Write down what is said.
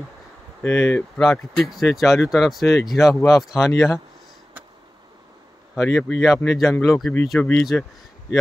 प्राकृतिक से चारों तरफ से घिरा हुआ स्थान यह और ये अपने जंगलों के बीचों बीच।